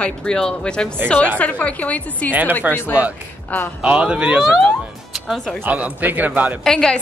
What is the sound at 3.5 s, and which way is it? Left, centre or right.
Speech, left.